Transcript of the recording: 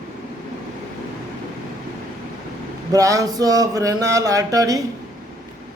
Branch of renal artery.